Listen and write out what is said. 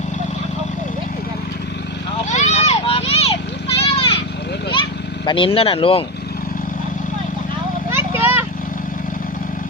ปลานิลนั่นน่ะลุง เจอ